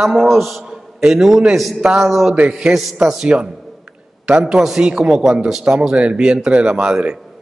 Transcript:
Estamos en un estado de gestación, tanto así como cuando estamos en el vientre de la madre.